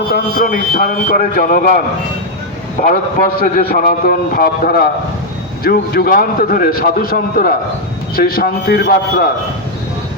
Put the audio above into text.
গণতন্ত্র নির্ধারণ করে জনগণ। ভারতবর্ষে যে সনাতন ভাবধারা যুগ যুগান্ত ধরে সাধু সন্তরা সেই শান্তির বার্তা।